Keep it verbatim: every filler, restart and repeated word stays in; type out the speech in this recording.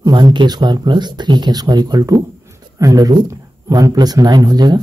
One के square plus three के square equal to under root one plus nine हो जाएगा।